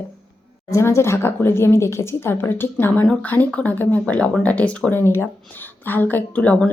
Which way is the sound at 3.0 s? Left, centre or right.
Centre.